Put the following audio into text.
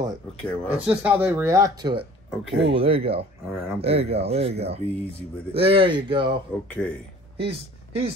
it. Okay, well. It's just how they react to it. Okay. Ooh, there you go. All right, I'm good. There you go. There you go. Be easy with it. There you go. Okay. He's.